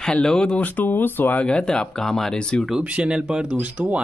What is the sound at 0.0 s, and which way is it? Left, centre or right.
Speech, centre.